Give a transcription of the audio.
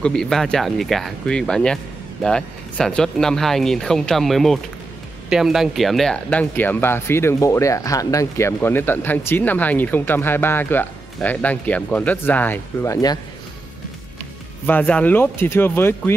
Có bị va chạm gì cả quý vị bạn nhé. Đấy, sản xuất năm 2011. Tem đăng kiểm đấy ạ, đăng kiểm và phí đường bộ đấy ạ, hạn đăng kiểm còn đến tận tháng 9 năm 2023 cơ ạ. Đấy, đăng kiểm còn rất dài quý bạn nhé. Và dàn lốp thì thưa với quý